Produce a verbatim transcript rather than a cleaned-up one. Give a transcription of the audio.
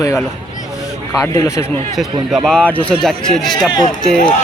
হয়ে গেল, কার্ড দেখলো শেষ শেষ পর্যন্ত। আবার জোসেফ যাচ্ছে ডিস্টার্ব করতে।